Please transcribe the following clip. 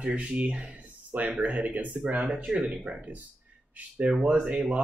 She slammed her head against the ground at cheerleading practice. There was a